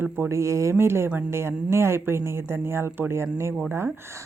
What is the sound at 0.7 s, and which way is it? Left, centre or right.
Speech, right.